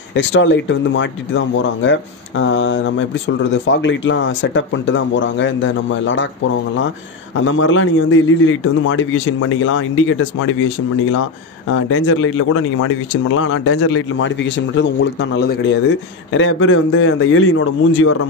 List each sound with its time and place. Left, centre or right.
0.1 s speech: left
7.3 s speech: left
11.7 s speech: left